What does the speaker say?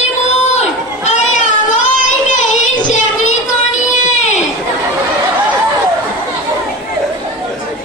બોલ. અરે આવો, અહીં બેહી શેકડી તણીએ.